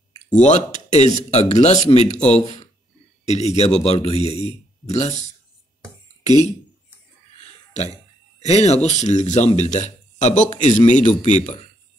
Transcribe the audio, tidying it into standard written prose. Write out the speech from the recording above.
What is a glass made of? الإجابة برضو هي إيه؟ Glass. Okay. طيب، هنا بص ال example ده: A book is made of paper.